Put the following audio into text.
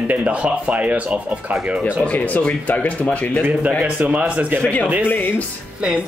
Than the hot fires of Kagero. Yeah, okay, so we digress too much. We have digressed too much. Let's get back to this. Flames. Flames.